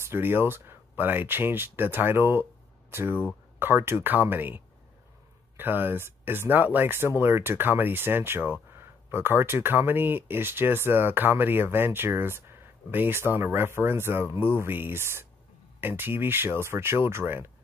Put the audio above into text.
Studios, but I changed the title to Cartoon Comedy, because it's not like similar to Comedy Central, but Cartoon Comedy is just a comedy adventures based on a reference of movies and TV shows for children.